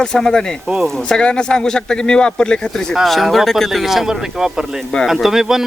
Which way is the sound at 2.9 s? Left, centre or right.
Centre.